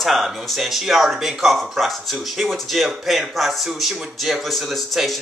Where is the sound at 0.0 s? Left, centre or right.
Centre.